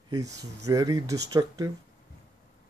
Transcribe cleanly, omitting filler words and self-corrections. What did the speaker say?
He's very destructive.